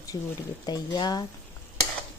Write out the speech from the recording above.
ଗୁଡ଼ିକ ତୈୟାର।